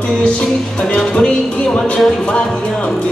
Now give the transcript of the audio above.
듯이 화면 분위기 완전히 화기엄.